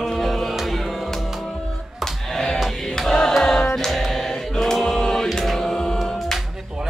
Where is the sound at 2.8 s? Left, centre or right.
Centre.